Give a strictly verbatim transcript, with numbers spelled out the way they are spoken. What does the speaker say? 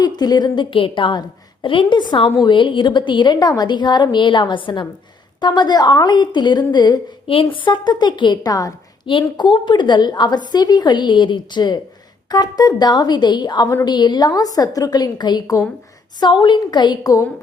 ஆலயத்திலிருந்து கேட்டார். ரெண்டு சாமுவேல் இருபத்தி இரண்டாம் அதிகாரம் ஏழாம் வசனம். தமது ஆலயத்திலிருந்து என் சத்தத்தை கேட்டார், என் கூப்பிடுதல் அவர் செவிகளில் ஏறிற்று. கர்த்தர் தாவீதை அவனுடைய எல்லா சத்துருக்களின் கைக்கும் சவுலின் கைக்கும்.